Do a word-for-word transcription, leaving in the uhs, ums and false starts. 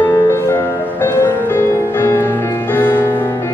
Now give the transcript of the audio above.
(no speech)